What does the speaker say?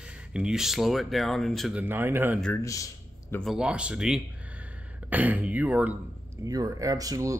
And you slow it down into the 900s, the velocity, you are absolutely.